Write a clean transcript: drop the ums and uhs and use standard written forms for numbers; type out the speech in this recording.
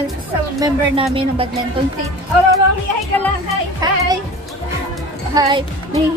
Sa member namin ng badminton si Aurora, hi ka lang. Hi, hi. Hi.